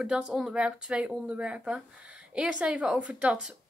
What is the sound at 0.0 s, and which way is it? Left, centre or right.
A woman's voice, centre.